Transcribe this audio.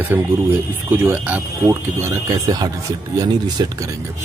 FM गुरु है, इसको जो है आप कोड के द्वारा कैसे हार्ड रीसेट यानी रीसेट करेंगे।